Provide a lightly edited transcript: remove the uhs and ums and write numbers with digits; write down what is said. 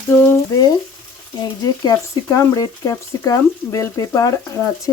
এই যে capsicum, red capsicum, bell pepper আর আছে।